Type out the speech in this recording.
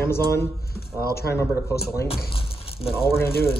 Amazon. I'll try and remember to post a link. And then all we're gonna do is